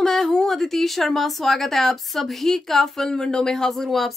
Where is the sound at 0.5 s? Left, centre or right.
Centre.